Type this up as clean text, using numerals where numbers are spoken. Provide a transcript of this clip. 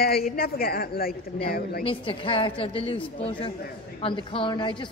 You'd never get anything like them now. Like Mr. Carter, the loose butter on the corner. I just